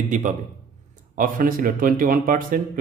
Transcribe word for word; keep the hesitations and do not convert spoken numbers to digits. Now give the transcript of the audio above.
বৃদ্ধি পাবে? অপশানে ছিল twenty one percent.